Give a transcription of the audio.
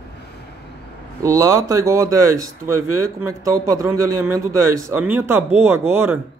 Lá tá igual a 10. Tu vai ver como é que tá o padrão de alinhamento 10. A minha tá boa agora.